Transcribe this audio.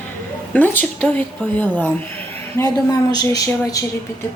Начебто відповіла. Я думаю, може, ще ввечері піти.